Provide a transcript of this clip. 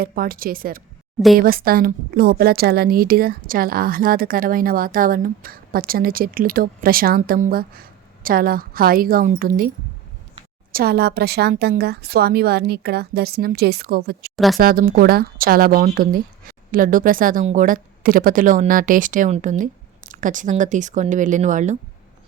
ఏర్పాటు చేశారు. దేవస్థానం లోపల చాలా నీట్గా, చాలా ఆహ్లాదకరమైన వాతావరణం, పచ్చని చెట్లతో ప్రశాంతంగా చాలా హాయిగా ఉంటుంది. చాలా ప్రశాంతంగా స్వామివారిని ఇక్కడ దర్శనం చేసుకోవచ్చు. ప్రసాదం కూడా చాలా బాగుంటుంది. లడ్డు ప్రసాదం కూడా తిరుపతిలో ఉన్న టేస్టే ఉంటుంది. ఖచ్చితంగా తీసుకోండి వెళ్ళిన వాళ్ళు.